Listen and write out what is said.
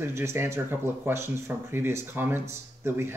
Just answer a couple of questions from previous comments that we